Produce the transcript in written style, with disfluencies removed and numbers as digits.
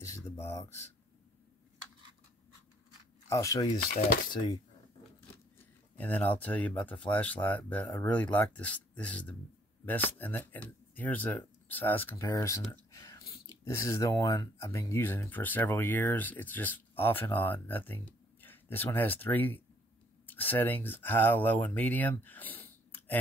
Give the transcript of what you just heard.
This is the box. I'll show you the stats too, and then I'll tell you about the flashlight. But I really like this. This is the best. And here's a size comparison. This is the one I've been using for several years. It's just off and on, nothing. This one has three settings: high, low, and medium.